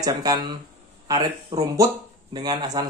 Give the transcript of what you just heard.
Tajamkan arit rumput dengan asahan.